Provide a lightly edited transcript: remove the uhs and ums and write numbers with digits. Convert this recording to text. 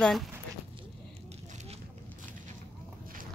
On.